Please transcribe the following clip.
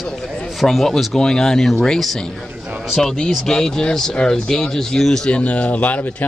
from what was going on in racing. So these gauges are the gauges used in a lot of Italian.